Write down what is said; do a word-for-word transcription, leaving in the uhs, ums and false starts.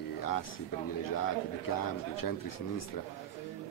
Assi privilegiati, di campi, centri-sinistra.